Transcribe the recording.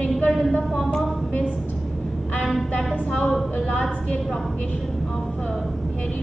Sprinkled in the form of mist, and that is how a large scale propagation of hairy